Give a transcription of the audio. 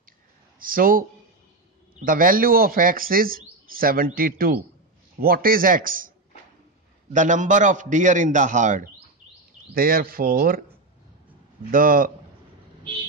So the value of x is 72. What is x? The number of deer in the herd. Therefore, the